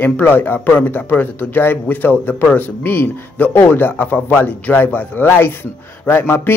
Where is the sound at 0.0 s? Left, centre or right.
Left.